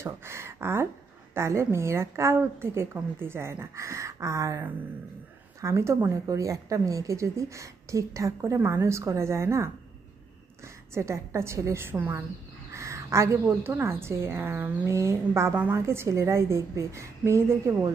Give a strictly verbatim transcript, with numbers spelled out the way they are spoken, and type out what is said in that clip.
আর তাহলে মেয়েরা কারোর থেকে কমতি যায় না। আর আমি তো মনে করি একটা মেয়েকে যদি ঠিকঠাক করে মানুষ করা যায় না, সেটা একটা ছেলের সমান। আগে বলতো না যে মেয়ে বাবা মাকে ছেলেরাই দেখবে, মেয়েদেরকে বল।